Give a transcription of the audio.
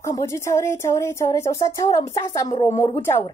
Ukamboti taurei, taurei, taurei, usataura, musasa muromo uri kutaura.